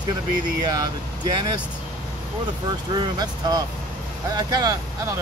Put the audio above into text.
It's going to be the dentist or the first room. That's tough. I don't know.